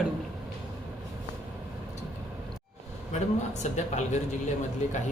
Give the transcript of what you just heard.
घडू नये. मॅडम, सध्या पालघर जिल्ह्यामधले काही